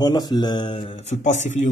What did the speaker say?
Voilà، في ال passif اليوم.